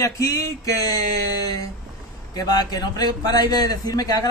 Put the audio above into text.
Aquí que no paráis de decirme que haga.